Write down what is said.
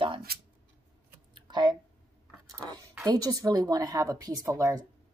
Done. Okay. They just really want to have a peaceful